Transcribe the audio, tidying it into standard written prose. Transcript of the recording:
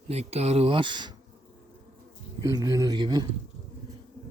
Nektarı var. Gördüğünüz gibi.